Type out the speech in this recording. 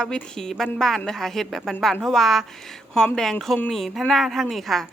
วิถีบ้านๆ เด้อค่ะ เฮ็ดแบบบ้านๆ เพราะว่าหอมแดงท่งนี้ นาทางนี้ค่ะ